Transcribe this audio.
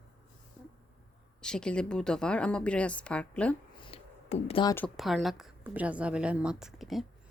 Şekilde bu da var ama biraz farklı. Bu daha çok parlak. Bu biraz daha böyle mat gibi.